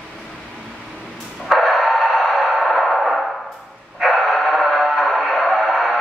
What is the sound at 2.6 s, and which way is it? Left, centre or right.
Music, centre.